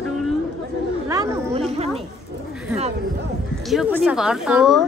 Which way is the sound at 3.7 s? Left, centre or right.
Centre.